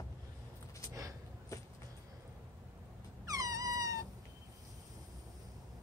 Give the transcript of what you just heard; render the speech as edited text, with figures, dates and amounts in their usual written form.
(no speech)